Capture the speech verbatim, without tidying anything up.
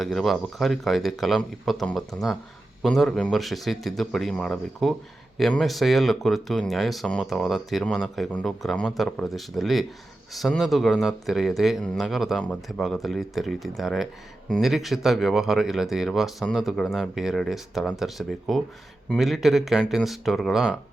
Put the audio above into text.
ಆಗಿರುವ ಅಬಕಾರಿ ಕಾಯ್ದೆ ಕಲಂ ಇಪ್ಪತ್ತೊಂಬತ್ತನ್ನು ಪುನರ್ ವಿಮರ್ಶಿಸಿ ತಿದ್ದುಪಡಿ ಮಾಡಬೇಕು. ಎಂಎಸ್ಐಎಲ್ ಕುರಿತು ನ್ಯಾಯಸಮ್ಮತವಾದ ತೀರ್ಮಾನ ಕೈಗೊಂಡು ಗ್ರಾಮಾಂತರ ಪ್ರದೇಶದಲ್ಲಿ ಸನ್ನದುಗಳನ್ನು ತೆರೆಯದೆ ನಗರದ ಮಧ್ಯಭಾಗದಲ್ಲಿ ತೆರೆಯುತ್ತಿದ್ದಾರೆ. ನಿರೀಕ್ಷಿತ ವ್ಯವಹಾರ ಇಲ್ಲದೇ ಇರುವ ಸನ್ನದುಗಳನ್ನು ಬೇರೆಡೆ ಸ್ಥಳಾಂತರಿಸಬೇಕು. Military canteen ಸ್ಟೋರ್ಗಳ.